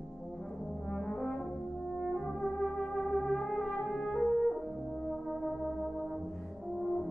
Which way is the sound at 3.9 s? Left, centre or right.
Centre.